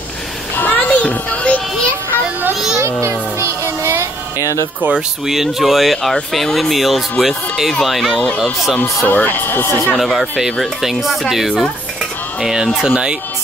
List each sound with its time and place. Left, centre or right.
0.6 s music: left
2.5 s music: centre
2.8 s child singing: right
4.4 s speech: left
4.9 s speech: centre
9.0 s speech: left
9.9 s speech: centre